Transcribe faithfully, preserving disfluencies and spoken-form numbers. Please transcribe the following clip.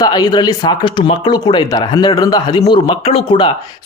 ಐದರಲ್ಲಿ ಸಾಕಷ್ಟು ಮಕ್ಕಳು ಕೂಡ ಇದ್ದಾರೆ. ಹನ್ನೆರಡರಿಂದ ಹದಿಮೂರು ಮಕ್ಕಳು ಕೂಡ.